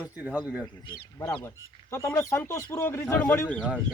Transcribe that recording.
વ્યવસ્થિત સારું બેઠું છે. બરાબર, તો તમને સંતોષપૂર્વક રિઝલ્ટ મળ્યું? હા.